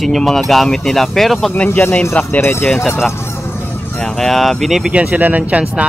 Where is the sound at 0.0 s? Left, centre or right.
Centre.